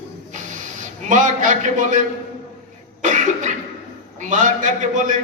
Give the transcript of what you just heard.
মা কাকে বলে? মা কাকে বলে?